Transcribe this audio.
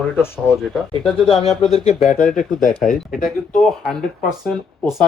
Monitor সহ যেটা, এটা যদি আমি আপনাদেরকে ব্যাটারিটা একটু দেখাই, এটা কিন্তু 100% ওসাকা।